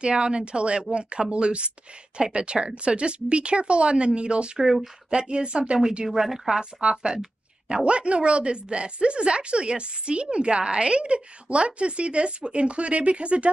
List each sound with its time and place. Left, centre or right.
0.0 s a woman's voice: right
6.1 s a woman's voice: centre
6.6 s a woman's voice: right